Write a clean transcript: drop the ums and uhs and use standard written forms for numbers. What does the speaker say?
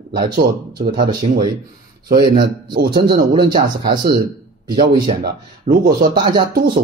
来做这个他的行为。所以呢，我真正的无人驾驶还是比较危险的。如果说大家都是。